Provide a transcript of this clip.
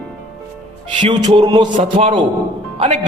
શિવછોરુનો સથવારો અને.